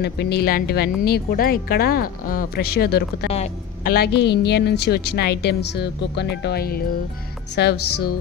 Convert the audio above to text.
పిండి ఇలాంటివన్నీ కూడా ఇక్కడ ఫ్రెష్గా దొరుకుతాయి. అలాగే ఇండియా నుంచి వచ్చిన items, coconut oil, surfs.